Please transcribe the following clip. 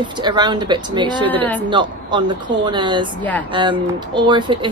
Shift it around a bit to make sure that it's not on the corners. Yeah. Or if it